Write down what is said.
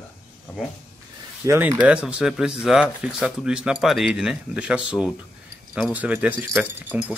Tá bom? E além dessa, você vai precisar fixar tudo isso na parede, né? Não deixar solto. Então você vai ter essa espécie de como fosse.